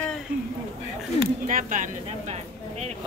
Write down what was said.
Dabano, dabano.